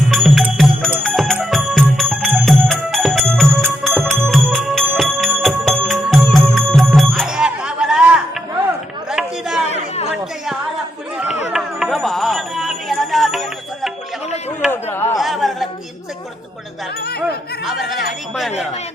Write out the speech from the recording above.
அடே காவலா, ரஞ்சிதாபுரி கோட்டையை ஆளக்கூடிய என்று சொல்லக்கூடிய தேவர்களுக்கு இம்சை கொடுத்துக் கொண்டிருந்தார்கள். அவர்களை அழிக்க வேண்டும்.